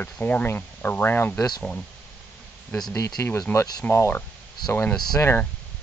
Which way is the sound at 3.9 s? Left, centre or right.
Left.